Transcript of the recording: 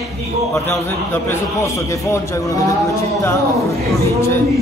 Partiamo dal presupposto che Foggia è una delle due città o province.